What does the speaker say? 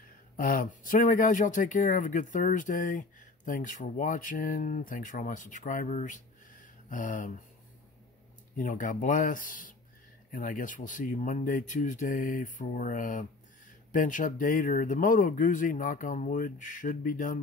So anyway, guys, y'all take care. Have a good Thursday. Thanks for watching. Thanks for all my subscribers. You know, God bless. And I guess we'll see you Monday, Tuesday for a bench update, or the Moto Guzzi, knock on wood, should be done.